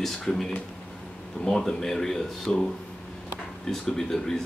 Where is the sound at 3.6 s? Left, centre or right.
Centre.